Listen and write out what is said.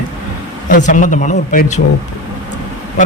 அது சம்பந்தமான ஒரு பயிற்சி வகுப்பு.